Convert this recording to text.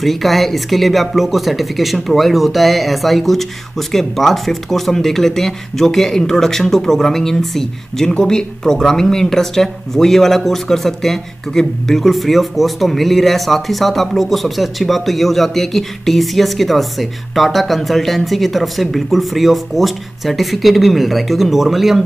Free का है, इसके लिए भी आप लोगों को सर्टिफिकेशन प्रोवाइड होता है ऐसा ही कुछ। उसके बाद फिफ्थ कोर्स हम देख लेते हैं जो कि introduction to programming in C। जिनको भी प्रोग्रामिंग में इंटरेस्ट है वो ये वाला कोर्स कर सकते हैं, क्योंकि बिल्कुल free of cost तो मिल ही रहा है। साथ ही साथ आप लोगों को सबसे अच्छी बात तो ये हो जाती है कि TCS की तरफ से, टाटा कंसल्टेंसी की तरफ से बिल्कुल free of cost certificate भी मिल रहा है, क्योंकि नॉर्मली हम